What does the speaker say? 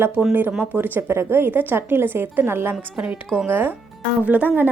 பொன்னிறமாக பொரித்த பிறகு இதை சட்னியில் சேர்த்து நல்லா மிக்ஸ் பண்ணி விட்டுக்கோங்க. அவ்வளோதாங்க.